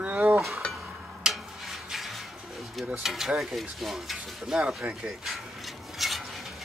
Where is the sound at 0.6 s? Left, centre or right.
Centre.